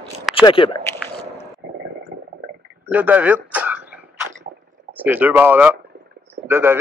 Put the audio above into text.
Checkez bien. Le davit, ces deux barres-là, le davit.